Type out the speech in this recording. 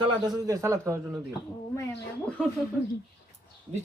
সালাদ আছে, সালাদ খাওয়ার জন্য দিও। ও মায়া মায়া।